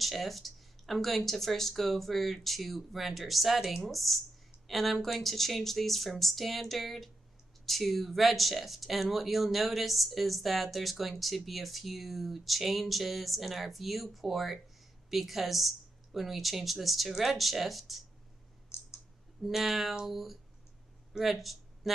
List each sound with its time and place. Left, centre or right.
0.0 s speech: centre
18.7 s clicking: left
19.4 s speech: centre